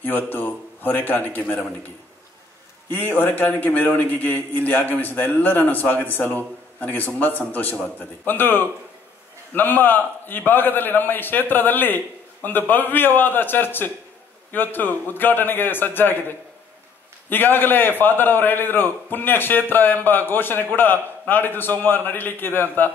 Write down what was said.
ಇವತ್ತು ಹೊರೆಕಾಣಿಕೆ ಮೆರವಣಿಗೆ. ಈ ಹೊರೆಕಾಣಿಕೆ ಮೆರವಣಿಗೆಗೆ ಇಲ್ಲಿ ಆಗಮಿಸಿದ ಎಲ್ಲರನ್ನು ಸ್ವಾಗತಿಸಲು ನನಗೆ ತುಂಬಾ ಸಂತೋಷವಾಗ್ತದೆ. ಒಂದು ನಮ್ಮ ಈ ಭಾಗದಲ್ಲಿ, ನಮ್ಮ ಈ ಕ್ಷೇತ್ರದಲ್ಲಿ ಒಂದು ಭವ್ಯವಾದ ಚರ್ಚ್ ಇವತ್ತು ಉದ್ಘಾಟನೆಗೆ ಸಜ್ಜಾಗಿದೆ. ಈಗಾಗಲೇ ಫಾದರ್ ಅವರು ಹೇಳಿದರು, ಪುಣ್ಯಕ್ಷೇತ್ರ ಎಂಬ ಘೋಷಣೆ ಕೂಡ ನಾಡಿದ್ದು ಸೋಮವಾರ ನಡೀಲಿಕ್ಕಿದೆ ಅಂತ.